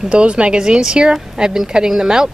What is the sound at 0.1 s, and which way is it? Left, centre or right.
A woman's voice, right.